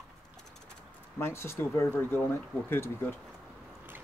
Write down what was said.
Mounts are still very, very good on it, or appear to be good.